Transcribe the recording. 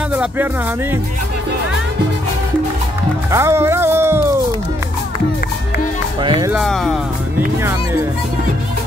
Las piernas a mí. ¡Bravo, bravo! Pues la niña, mire.